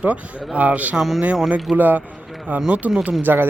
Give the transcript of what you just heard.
আর সামনে অনেকগুলা নতুন নতুন জায়গা।